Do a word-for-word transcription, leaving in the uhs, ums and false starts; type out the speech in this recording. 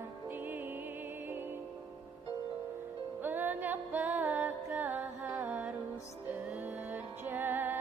Mengapakah harus terjadi?